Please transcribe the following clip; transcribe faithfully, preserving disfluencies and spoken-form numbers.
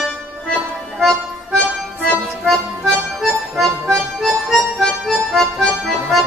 (no speech)